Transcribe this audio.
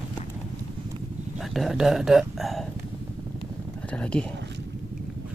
Ada lagi.